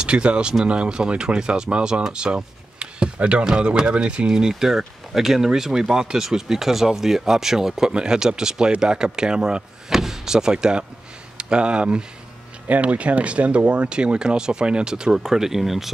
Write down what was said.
2009 with only 20,000 miles on it, so I don't know that we have anything unique there. Again, the reason we bought this was because of the optional equipment, heads-up display, backup camera, stuff like that. And we can extend the warranty, and we can also finance it through a credit union.